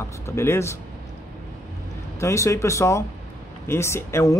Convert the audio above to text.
Tá beleza? Então é isso aí, pessoal. Esse é o